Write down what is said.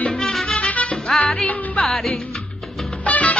Barín, barín.